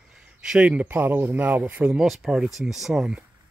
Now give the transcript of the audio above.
Shading the pot a little now, but for the most part it's in the sun.